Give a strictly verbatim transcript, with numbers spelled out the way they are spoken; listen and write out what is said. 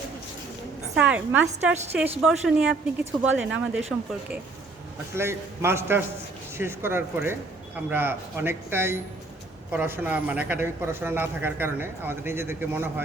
Sir, masters শেষ বর্ষ নিয়ে আপনি কিছু বলেন আমাদের সম্পর্কে। আসলে মাস্টার্স শেষ করার পরে আমরা অনেকটাই পড়াশোনা, মানে একাডেমিক পড়াশোনা না থাকার কারণে আমাদের নিজেদেরকে মনে হয়।